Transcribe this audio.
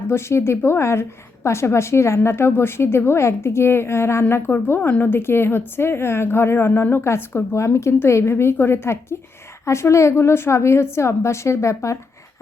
বসিয়ে দেব আর পাশাপাশি রান্নাটাও বসিয়ে দেব। একদিকে রান্না করব, অন্যদিকে হচ্ছে ঘরের অন্যান্য কাজ করব। আমি কিন্তু এইভাবেই করে থাকি। আসলে এগুলো সবই হচ্ছে অভ্যাসের ব্যাপার।